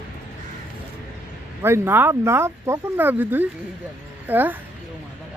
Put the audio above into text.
ভাই নাম নাম কখন নামবি তুই? হ্যাঁ।